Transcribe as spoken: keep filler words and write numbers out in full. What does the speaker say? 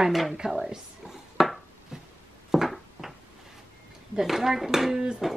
Primary colors. The dark blues, the